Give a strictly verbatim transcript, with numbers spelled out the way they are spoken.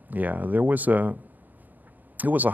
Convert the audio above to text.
Yeah, there was a, it was a